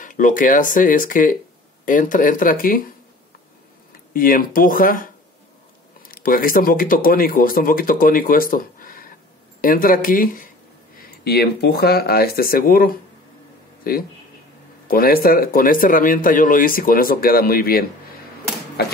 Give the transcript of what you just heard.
Lo que hace es que entra aquí y empuja, porque aquí está un poquito cónico, está un poquito cónico esto. Entra aquí y empuja a este seguro, ¿sí? Con esta herramienta yo lo hice y con eso queda muy bien.